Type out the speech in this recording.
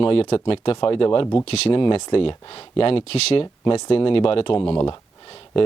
Ayırt etmekte fayda var. Bu kişinin mesleği. Yani kişi mesleğinden ibaret olmamalı.